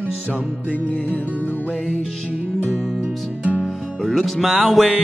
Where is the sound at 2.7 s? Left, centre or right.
Centre.